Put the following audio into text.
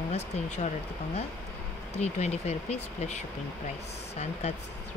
Screenshot எடுத்துக்கோங்க. 325 rupees plus shipping price and cuts.